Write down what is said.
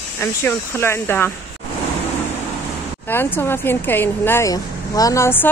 نمشيو ندخلو عندها. ها أنتم فين كاين هنايا، ها ناصر.